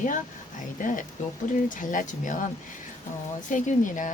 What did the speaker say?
아이들 요 뿌리를 잘라주면 세균이나.